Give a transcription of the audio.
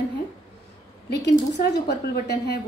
है, लेकिन दूसरा जो पर्पल बटन है।